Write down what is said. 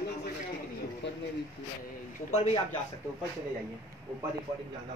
ऊपर में भी पूरा है। ऊपर भी आप जा सकते हो, ऊपर चले जाइए, ऊपर रिकॉर्डिंग ज़्यादा।